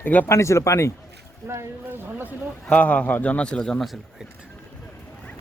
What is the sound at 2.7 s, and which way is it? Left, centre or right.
A man's voice, left.